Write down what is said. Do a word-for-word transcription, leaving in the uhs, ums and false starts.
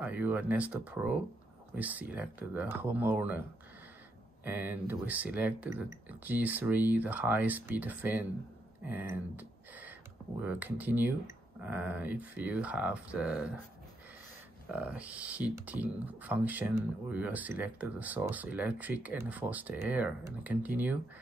Are you a Nest Pro? We select the homeowner and we select the G three, the high speed fan, and we'll continue. Uh, if you have the uh, heating function, we will select the source electric and forced air and continue.